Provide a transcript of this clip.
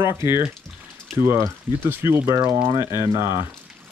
Truck here to get this fuel barrel on it and